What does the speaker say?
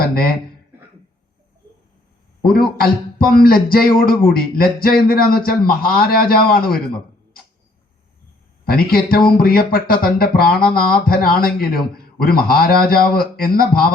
തന്നെ ഒരു അല്പം ലജ്ജയോടുകൂടി, ലജ്ജ എന്തിനാന്ന് വെച്ചാൽ മഹാരാജാവാണ് വരുന്നത്. തനിക്ക് ഏറ്റവും പ്രിയപ്പെട്ട തന്റെ പ്രാണനാഥനാണെങ്കിലും ഒരു മഹാരാജാവ് എന്ന ഭാവ.